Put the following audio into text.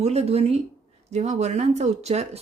मूलध्वनी जेव्हा वर्णांचा उच्चार.